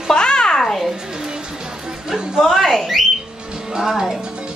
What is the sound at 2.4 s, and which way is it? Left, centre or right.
Speech, centre.